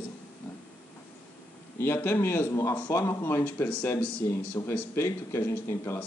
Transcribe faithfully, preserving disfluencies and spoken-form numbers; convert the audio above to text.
Né? E até mesmo a forma como a gente percebe ciência, o respeito que a gente tem pela